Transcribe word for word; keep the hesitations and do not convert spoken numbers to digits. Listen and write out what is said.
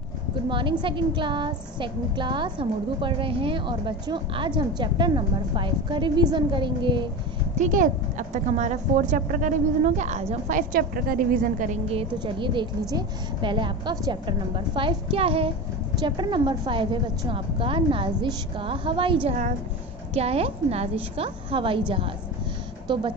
Good morning second class. Second class हम उर्दू पढ़ रहे हैं और बच्चों आज हम chapter number five का रिवीजन करेंगे। ठीक है, अब तक हमारा फोर्थ चैप्टर का रिवीजन हो गया, आज हम फाइव चैप्टर का रिवीजन करेंगे। तो चलिए देख लीजिए पहले आपका chapter number five क्या है। Chapter number five है बच्चों आपका नाजिश का हवाई जहाज़। क्या है? नाजिश का हवाई जहाज़। तो।